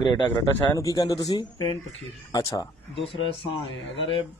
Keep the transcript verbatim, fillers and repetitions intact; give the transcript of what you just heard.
گریٹا گریٹا۔ اچھا، ایہنوں کی کہندے تسیں؟ پین پکھی۔ اچھا۔ دوسرا ساہ ہے، اگر ایہہ۔